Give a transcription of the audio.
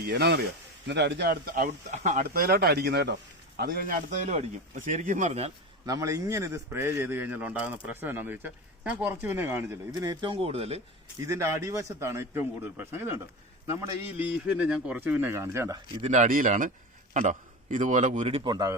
എന്നാന്നറിയോ? എന്നിട്ട് അടിച്ച അടുത്തതിലോട്ട് അടിക്കുന്നത് കേട്ടോ. അത് കഴിഞ്ഞ് അടുത്തതിലും അടിക്കും. ശരിക്കും പറഞ്ഞാൽ നമ്മൾ ഇങ്ങനെ ഇത് സ്പ്രേ ചെയ്ത് കഴിഞ്ഞാൽ ഉണ്ടാകുന്ന പ്രശ്നം എന്താണെന്ന് വെച്ചാൽ, ഞാൻ കുറച്ച് പിന്നെ കാണിച്ചില്ല. ഇതിന് ഏറ്റവും കൂടുതൽ ഇതിന്റെ അടിവശത്താണ് ഏറ്റവും കൂടുതൽ പ്രശ്നം. ഇതുണ്ടോ നമ്മുടെ ഈ ലീഫിന്റെ ഞാൻ കുറച്ച് പിന്നെ കാണിച്ചു കണ്ടോ, ഇതിന്റെ അടിയിലാണ് കണ്ടോ ഇതുപോലെ കുരുടിപ്പുണ്ടാകുന്നത്.